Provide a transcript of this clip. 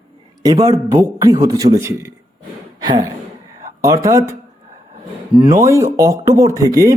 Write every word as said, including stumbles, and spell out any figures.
এবার বক্রি হতে চলেছে। হ্যাঁ, অর্থাৎ নয় অক্টোবর থেকে।